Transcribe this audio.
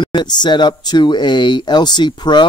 unit set up to a LC Pro.